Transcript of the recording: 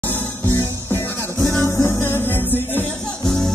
I got a pin.